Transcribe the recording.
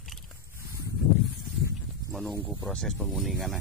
Menunggu proses penguningan.